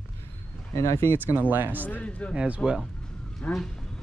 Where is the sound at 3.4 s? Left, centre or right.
Left.